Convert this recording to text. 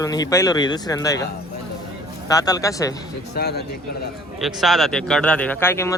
ही पहिलं ही दुसऱ्यांदा आहे का? दाताला कसं आहे? एक सहा दात, एक कडदात. एक सहा दात, एक कडदात आहे का? काय किंमत?